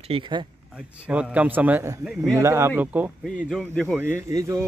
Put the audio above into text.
ठीक है। अच्छा, बहुत कम समय मिला आप लोग को। जो देखो ये जो।